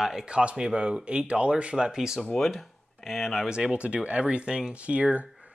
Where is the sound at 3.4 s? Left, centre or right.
Right.